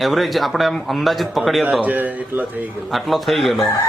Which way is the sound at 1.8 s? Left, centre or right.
Right.